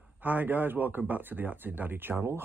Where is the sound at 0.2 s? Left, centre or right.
Right.